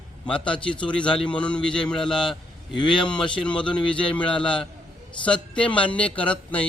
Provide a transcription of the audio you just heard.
मताची चोरी झाली म्हणून विजय मिळाला, EVM मशीनमधून विजय मिळाला. सत्य मान्य करत नाही.